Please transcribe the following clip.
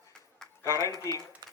कारण की.